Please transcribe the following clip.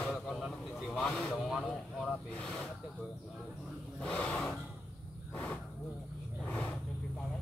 Kon anu dijiwani lho anu ora bisa.